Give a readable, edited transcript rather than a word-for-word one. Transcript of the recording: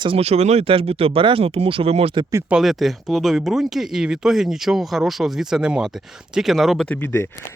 З мочовиною теж бути обережно, тому що ви можете підпалити плодові бруньки і від того нічого хорошого звідси не мати, тільки наробите біди.